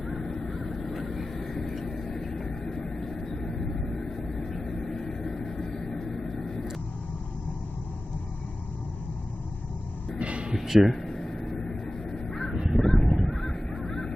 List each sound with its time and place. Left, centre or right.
0.0 s honk: centre
0.9 s vehicle: centre
10.2 s music: right
10.5 s a sound: centre
11.0 s a sound: centre
11.9 s crow: centre
12.3 s crow: centre
12.7 s honk: centre